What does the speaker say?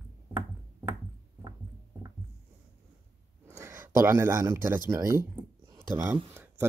طبعا الآن امتلت معي، تمام.